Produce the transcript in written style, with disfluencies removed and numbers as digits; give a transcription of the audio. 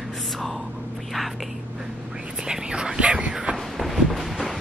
So we have a wait, let me run, let me run.